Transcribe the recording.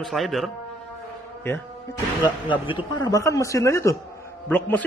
Slider ya, itu nggak begitu parah. Bahkan mesin aja tuh, blok mesin.